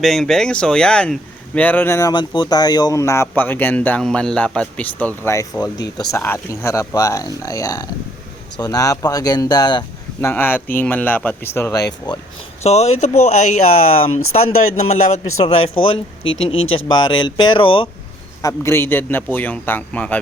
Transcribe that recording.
Beng Beng. So yan, meron na naman po tayong napakagandang Manlapat pistol rifle dito sa ating harapan. Ayan. So napakaganda ng ating Manlapat pistol rifle. So ito po ay standard na Manlapat pistol rifle, 18 inches barrel, pero upgraded na po yung tank, mga.